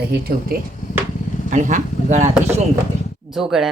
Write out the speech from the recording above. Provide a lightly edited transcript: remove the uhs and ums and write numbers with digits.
हे ठेवते आणि हा गळा आधी शिवून घेते. जो गळ्याला.